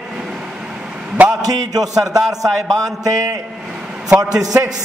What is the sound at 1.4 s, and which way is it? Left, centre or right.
A man's voice, right.